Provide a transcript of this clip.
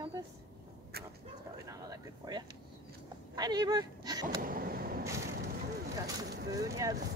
Compass? Oh, it's probably not all that good for you. Hi, neighbor. Got some food. Yeah, this